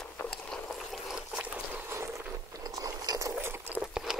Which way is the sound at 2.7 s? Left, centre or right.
Right.